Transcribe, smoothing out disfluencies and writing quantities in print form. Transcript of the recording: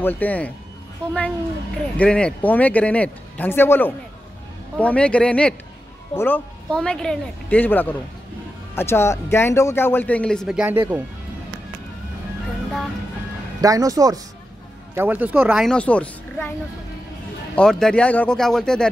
बोलते हैं? Pomegranate. Pomegranate, ढंग से बोलो, पोमेग्रेनेट बोलो, पोमेग्रेनेट, तेज बोला करो। अच्छा, गैंडों को क्या बोलते हैं इंग्लिश में? गैंडे को डायनासोर्स, क्या बोलते हैं उसको? राइनोसोर्स। और दरियाई घर को क्या बोलते हैं?